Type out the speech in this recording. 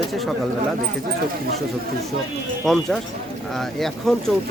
সকালবেলা দেখেছি 3600, 3650, এখন।